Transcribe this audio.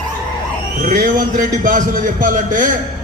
రేవంత్ రెడ్డి భాషలో చెప్పాలంటే.